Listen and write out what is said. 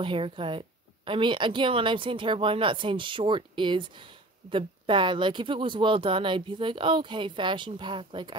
Haircut. I mean, again, when I'm saying terrible, I'm not saying short is the bad. Like, if it was well done, I'd be like, oh, okay, FashionPact. Like,